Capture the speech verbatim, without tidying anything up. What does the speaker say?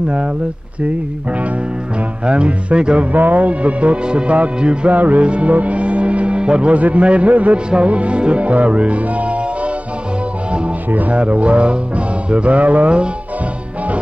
Personality. And think of all the books about Du Barry's looks. What was it made her the toast of Paris? She had a well-developed.